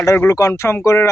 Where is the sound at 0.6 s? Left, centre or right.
Left.